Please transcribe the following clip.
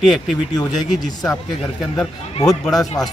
Activity हो जाएगी, जिससे आपके घर के अंदर बहुत बड़ा।